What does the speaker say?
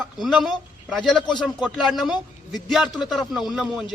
ఉన్నాము, ప్రజల కోసం కొట్లాడినాము, విద్యార్థుల తరఫున ఉన్నాము అని.